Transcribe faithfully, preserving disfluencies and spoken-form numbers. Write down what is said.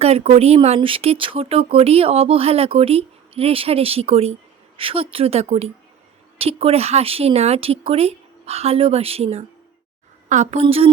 করি, মানুষকে ছোট করি, অবহেলা করি, রেষারেষি করি, শত্রুতা করি, ঠিক করে হাসি না, ঠিক করে ভালোবাসি না। আপনজন।